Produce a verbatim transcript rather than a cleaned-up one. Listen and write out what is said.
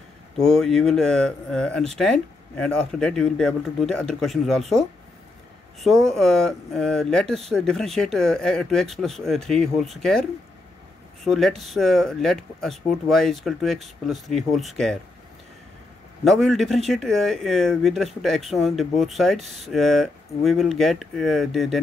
So you will uh, uh, understand, and after that you will be able to do the other questions also. So uh, uh, let us differentiate uh, two x plus three whole square. So let us uh, let us put y is equal to x plus three whole square. Now we will differentiate uh, uh, with respect to x on the both sides. Uh, we will get uh, the, then.